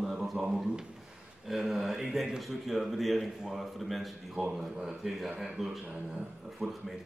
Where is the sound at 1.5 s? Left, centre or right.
Centre.